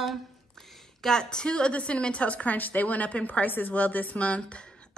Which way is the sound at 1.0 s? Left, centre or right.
Centre.